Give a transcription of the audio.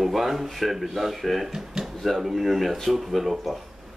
כמובן שבגלל שזה אלומיניום יצוק ולא פח.